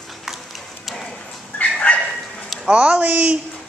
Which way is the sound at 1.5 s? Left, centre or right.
Left.